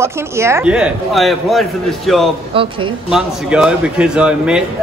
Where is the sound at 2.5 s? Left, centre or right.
Centre.